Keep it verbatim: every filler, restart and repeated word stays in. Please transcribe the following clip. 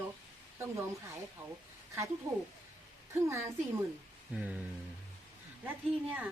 ต้องยอมขายให้เขา ขายถูกๆครึ่งงานสี่หมื่น อืม และที่เนี่ย